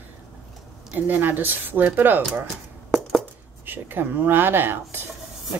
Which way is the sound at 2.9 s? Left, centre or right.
Centre.